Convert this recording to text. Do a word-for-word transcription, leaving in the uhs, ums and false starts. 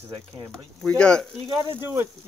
As I can, but you gotta, We got you gotta do it.